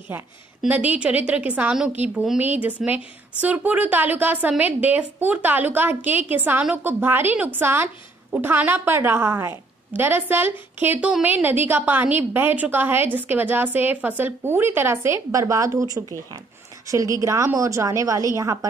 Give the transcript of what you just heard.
है। नदी चरित्र किसानों की भूमि, जिसमें सुरपुर तालुका समेत देवपुर तालुका के किसानों को भारी नुकसान उठाना पड़ रहा है। दरअसल खेतों में नदी का पानी बह चुका है, जिसकी वजह से फसल पूरी तरह से बर्बाद हो चुकी है। शिलगी ग्राम और जाने वाले यहाँ पर।